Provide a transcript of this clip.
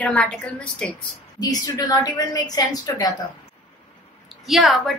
Grammatical mistakes. These two do not even make sense together. Yeah, but